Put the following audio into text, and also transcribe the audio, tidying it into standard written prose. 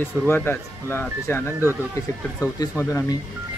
सुरुवात आज मला अतिशय आनंद होतो की सेक्टर 34मधून आम्ही.